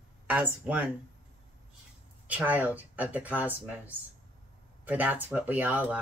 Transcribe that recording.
As one child of the cosmos, for that's what we all are.